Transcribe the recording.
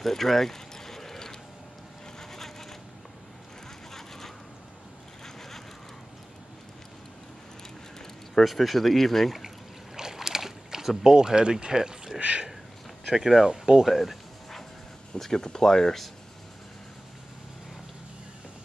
That drag. First fish of the evening. It's a bullheaded catfish. Check it out, bullhead. Let's get the pliers.